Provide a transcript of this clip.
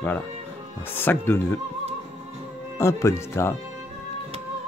Voilà. Un sac de nœuds. Un Ponyta.